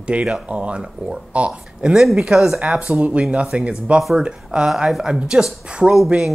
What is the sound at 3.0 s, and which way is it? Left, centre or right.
Speech, right.